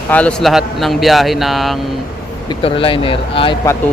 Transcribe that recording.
Halos lahat ng biyahe ng Victory Liner ay patungo.